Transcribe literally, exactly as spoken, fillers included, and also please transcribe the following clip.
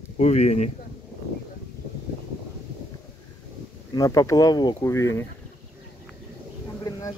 У Вени. На поплавок у Вени. Блин,